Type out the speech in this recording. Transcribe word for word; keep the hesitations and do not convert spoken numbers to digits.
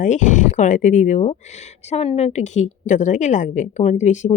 কড়াইতে দিয়ে দেবো সামান্য একটু ঘি, যতটা কি লাগবে। তোমরা যদি বেশি।